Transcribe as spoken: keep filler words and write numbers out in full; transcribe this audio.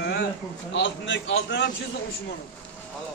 Altında, altına ben bir şey sokmuşum onu.